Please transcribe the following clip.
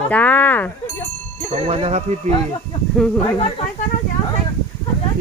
จ้า 2 วันนะครับพี่ปี ไปก่อน ไปก่อน เดี๋ยวเอาใส่